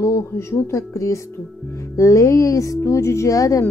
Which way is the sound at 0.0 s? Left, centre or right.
Left.